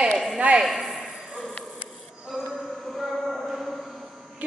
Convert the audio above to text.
Nice.